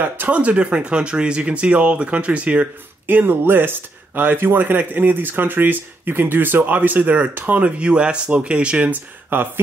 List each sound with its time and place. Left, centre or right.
0.0 s speech: right
3.1 s speech: right
8.9 s speech: right